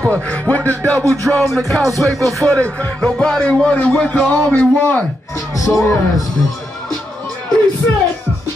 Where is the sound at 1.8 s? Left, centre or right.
Right.